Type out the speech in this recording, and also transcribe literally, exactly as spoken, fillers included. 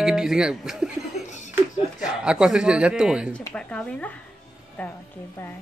Gedik sangat. Aku rasa dia nak jatuh je. Cepat kahwin lah. Tak, okay, bye.